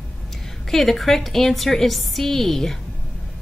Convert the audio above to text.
Okay, the correct answer is C.